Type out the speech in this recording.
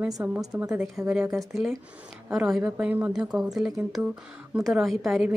ସମସ୍ତେ ମୋତେ ଦେଖା କରିବାକୁ ଆସିଥିଲେ ଆଉ ରହିବା ପାଇଁ ମଧ୍ୟ କହୁଥିଲେ, କିନ୍ତୁ ମୁଁ ତ ରହିପାରିବି।